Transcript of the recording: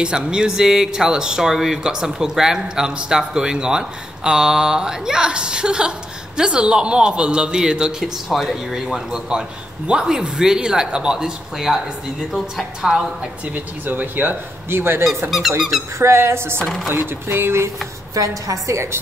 Some music, tell a story. We've got some program stuff going on. Yeah, just a lot more of a lovely little kid's toy that you really want to work on. What we really like about this Playart is the little tactile activities over here. Whether it's something for you to press or something for you to play with. Fantastic.